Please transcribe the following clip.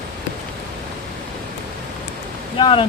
Yarın.